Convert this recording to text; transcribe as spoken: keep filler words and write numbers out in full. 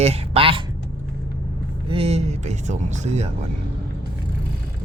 ไป เอ๊ะไปส่งเสื้อก่อน